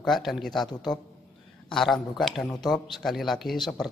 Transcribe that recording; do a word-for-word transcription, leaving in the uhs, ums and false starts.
Buka dan kita tutup. Arah buka dan tutup sekali lagi seperti.